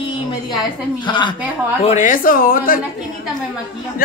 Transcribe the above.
Y me diga, este es mi espejo o algo. Por eso, otra. En una esquinita me maquillo.